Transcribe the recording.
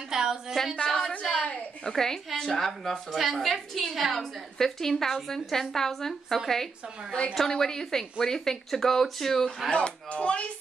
10,000. 10,000? Okay. So I have enough for like 10, 5 years. 15,000. 15,000, 10,000? Okay. Somewhere around Like, Tony, what do you think? What do you think to go to? I don't know.